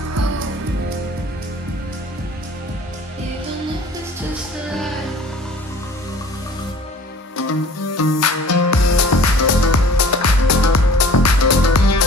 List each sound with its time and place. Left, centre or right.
7.9 s music: left